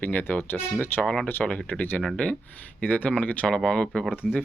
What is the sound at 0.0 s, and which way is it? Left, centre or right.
Speech, left.